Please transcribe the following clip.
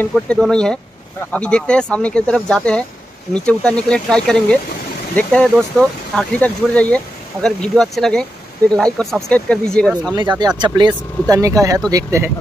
Raincoat पे दोनों ही हैं। अभी देखते हैं सामने की तरफ जाते हैं, नीचे उतरने के लिए ट्राई करेंगे। देखते हैं दोस्तों, आखिरी तक जुड़ रहिए। अगर वीडियो अच्छे लगे तो एक लाइक और सब्सक्राइब कर दीजिएगा। सामने जाते हैं, अच्छा प्लेस उतरने का है तो देखते हैं।